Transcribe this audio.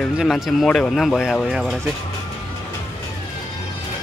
भने चाहिँ मान्छे मऱ्यो भन्दा पनि भयो अब यहाँबाट चाहिँ।